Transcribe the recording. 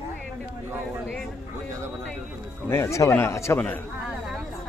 नहीं, अच्छा बनाया, अच्छा बनाया।